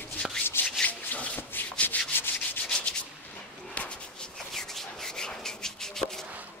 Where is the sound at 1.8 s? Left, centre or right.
Left.